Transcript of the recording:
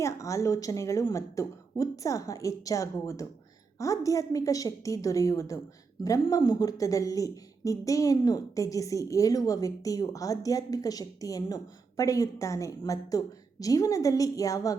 ಆಲೋಚನೆಗಳು ಮತ್ತು ಉತ್ಸಾಹ ಹೆಚ್ಚಾಗುವುದು. ಆಧ್ಯಾತ್ಮಿಕ ಶಕ್ತಿ ದೊರೆಯುವುದು. ಬ್ರಹ್ಮ ಮುಹೂರ್ತದಲ್ಲಿ ನಿದ್ದೆಯನ್ನು ತ್ಯಜಿಸಿ ಏಳುವ ವ್ಯಕ್ತಿಯು ಆಧ್ಯಾತ್ಮಿಕ ಶಕ್ತಿಯನ್ನು ಪಡೆಯುತ್ತಾನೆ ಮತ್ತು ಜೀವನದಲ್ಲಿ ಯಾವಾಗ.